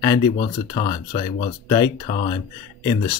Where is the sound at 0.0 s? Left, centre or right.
Centre.